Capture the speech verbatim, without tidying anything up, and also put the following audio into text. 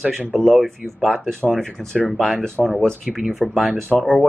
Section below if you've bought this phone, if you're considering buying this phone, or what's keeping you from buying this phone, or what.